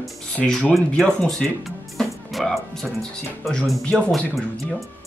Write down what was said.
C'est jaune bien foncé. Voilà, ça donne ceci. Jaune bien foncé comme je vous dis. Hein.